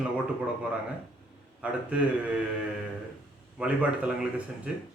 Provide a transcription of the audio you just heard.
ஓட்டு போட போகிறாங்க. அடுத்து வழிபாட்டு தலங்களுக்கு செஞ்சு.